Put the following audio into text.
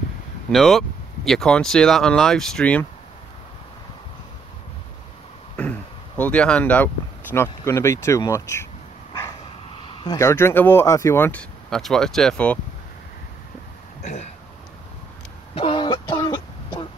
Nope, you can't see that on live stream. Hold your hand out. It's not going to be too much. Get a drink of water if you want. That's what it's there for.